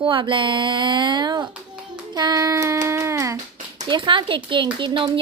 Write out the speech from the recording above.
ขวบแล้ว ค่ะ กินข้าวเก่งๆ กินนม